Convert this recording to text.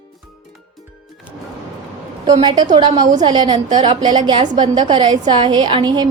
Tomato थोडा मऊ झाल्यानंतर आपल्याला गॅस बंद करायचा आहे आणि हे.